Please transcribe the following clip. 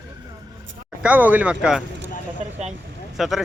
का भाव गेली मक्का? 1780.